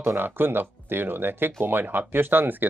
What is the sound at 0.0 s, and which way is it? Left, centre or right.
Speech, right.